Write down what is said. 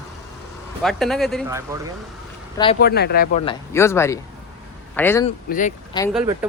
वाटतं ना काहीतरी. ट्रायपॉड घ्या. ट्रायपॉड नाही, ट्रायपॉड नाही, योच भारी आहे. आणि याच्यात म्हणजे एक अँगल भेटतो.